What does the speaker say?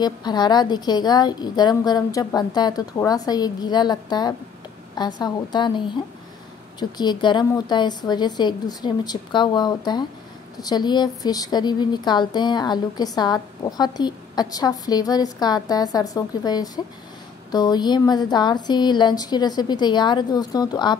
ये फरारा दिखेगा। गरम गरम जब बनता है तो थोड़ा सा ये गीला लगता है, बट ऐसा होता नहीं है, क्योंकि ये गर्म होता है इस वजह से एक दूसरे में चिपका हुआ होता है। तो चलिए फ़िश करी भी निकालते हैं आलू के साथ। बहुत ही अच्छा फ्लेवर इसका आता है सरसों की वजह से। तो ये मज़ेदार सी लंच की रेसिपी तैयार है दोस्तों। तो आप।